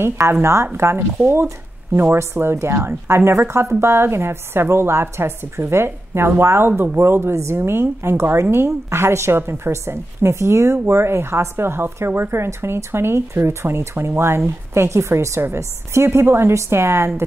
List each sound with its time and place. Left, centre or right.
0.0 s speech: right